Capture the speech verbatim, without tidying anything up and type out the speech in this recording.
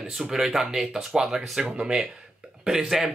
Superiorità netta, squadra che secondo me, per esempio,